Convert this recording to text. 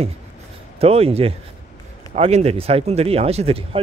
더 이제 악인들이, 사기꾼들이, 양아치들이.